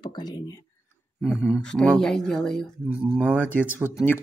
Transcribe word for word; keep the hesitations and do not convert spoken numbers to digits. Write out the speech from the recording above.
Поколение. Угу. Что я и делаю. Молодец. Вот.